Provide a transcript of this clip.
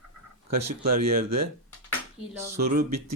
Kaşıklar yerde. Hile olmasın. Soru bitti.